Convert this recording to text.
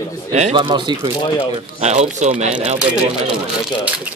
Eh? One more secret. I hope so, man. I hope I pull another one.